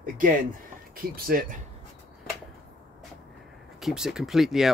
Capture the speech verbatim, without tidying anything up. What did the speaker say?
Again, keeps it keeps it completely out.